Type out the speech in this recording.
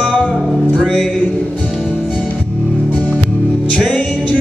Heartbreak changes.